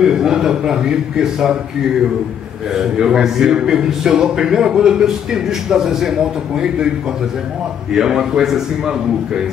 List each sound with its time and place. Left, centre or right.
0.0 s a man's voice: centre
2.7 s a man's voice: centre
7.9 s a man's voice: centre